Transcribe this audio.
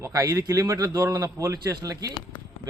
ఒక 5 కిలోమీటర్ల దూరంలో ఉన్న పోలీస్ స్టేషన్లకి.